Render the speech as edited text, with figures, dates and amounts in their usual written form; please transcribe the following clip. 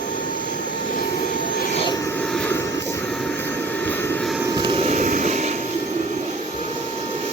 (no speech)